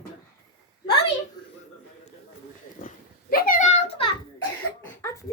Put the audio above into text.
Mami. Beni de atma. At.